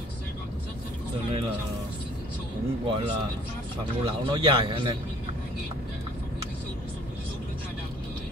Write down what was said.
Đường này là cũng gọi là Phạm Ngũ Lão nói dài anh em.